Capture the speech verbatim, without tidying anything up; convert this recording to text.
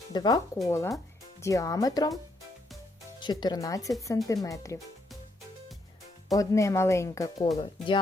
Два кола діаметром чотирнадцять сантиметрів. Одне маленьке коло.